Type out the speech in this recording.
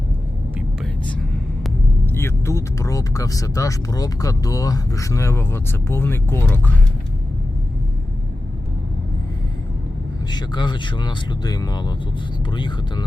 Піпець. І тут пробка, все та ж пробка до Вишневого. Це повний корок. Ще кажуть, що в нас людей мало. Тут проїхати.